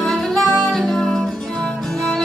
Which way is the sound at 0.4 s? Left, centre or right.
Centre.